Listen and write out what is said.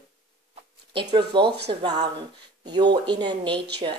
It revolves around your inner nature.